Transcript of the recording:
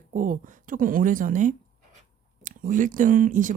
조금 오래전에 뭐 1등 20.